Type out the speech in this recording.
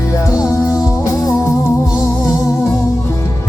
ยว